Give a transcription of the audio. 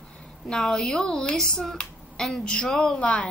Now you listen and draw line.